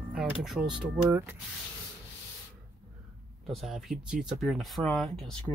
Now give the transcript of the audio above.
Power controls to work. Does have heated seats up here in the front. Got a screen.